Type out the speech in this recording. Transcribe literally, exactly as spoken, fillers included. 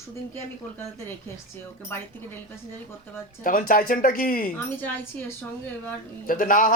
পরশুদিনকে আমি কলকাতাতে রেখে এসেছি ওকে, বাড়ির থেকে ডেলি প্যাসেঞ্জারই করতে পারছে না। তখন চাইছেনটা কি? আমি চাইছি এর সঙ্গে এবার যাতে না।